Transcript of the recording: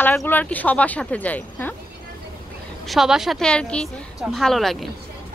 কালারগুলো আর কি সবার সাথে যায়, হ্যাঁ সবার সাথে আর কি ভালো লাগে।